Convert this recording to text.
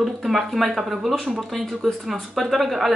Produkty marki Makeup Revolution, bo to nie tylko jest strona Superdrug, ale